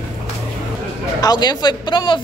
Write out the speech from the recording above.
Alguém foi promovido.